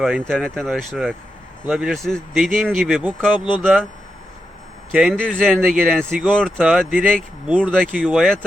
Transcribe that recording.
Var. İnternetten araştırarak bulabilirsiniz. Dediğim gibi bu kabloda kendi üzerinde gelen sigorta direkt buradaki yuvaya.